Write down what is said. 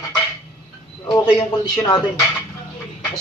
Okay yung kondisyon natin.